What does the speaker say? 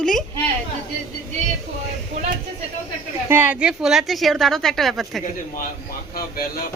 হ্যাঁ, যে ফোলাচ্ছে সেটাও তো একটা ব্যাপার। হ্যাঁ, যে ফোলাচ্ছে সে তারও তো একটা ব্যাপার থাকে। মাখা বেলা।